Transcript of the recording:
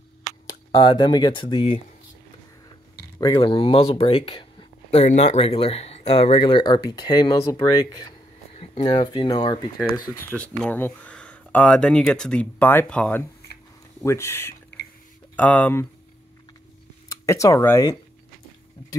Then we get to the regular muzzle brake, or not regular, regular RPK muzzle brake. Now, if you know RPKs, it's just normal. Then you get to the bipod, which, it's alright.